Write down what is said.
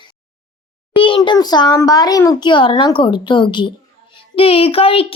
വീണ്ടും സാമ്പാറിൽ മുക്കി ഒരെണ്ണം കൊടുത്തു നോക്കി. ദേ.